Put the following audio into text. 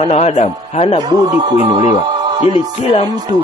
Mwana wa Adamu hana budi kuinuliwa, ili kila mtu.